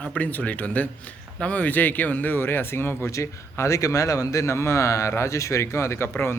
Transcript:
அப்படின்னு சொல்லிட்டு வந்து நம்ம விஜய்க்கே வந்து ஒரே அசிங்கமாக போச்சு. அதுக்கு மேலே வந்து நம்ம ராஜேஸ்வரிக்கும் அதுக்கப்புறம்.